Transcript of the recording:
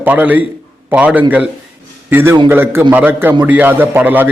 பாடலை பாடுங்கள். இது உங்களுக்கு மறக்க முடியாத பாடலாக.